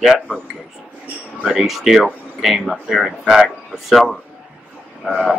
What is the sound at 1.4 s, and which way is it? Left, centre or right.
Speech, centre.